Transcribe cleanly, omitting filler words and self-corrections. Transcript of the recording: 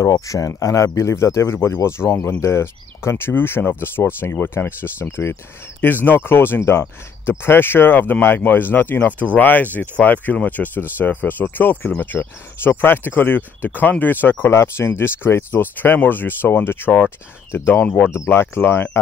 Eruption, and I believe that everybody was wrong on the contribution of the Svartsengi volcanic system to it, is now closing down. The pressure of the magma is not enough to rise it 5 kilometers to the surface or 12 kilometers. So practically the conduits are collapsing. This creates those tremors you saw on the chart, the downward, the black line.